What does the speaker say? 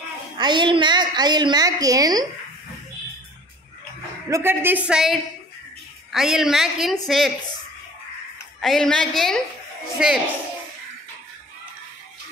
I will make in, look at this side. I will make in shapes. I will make in shapes.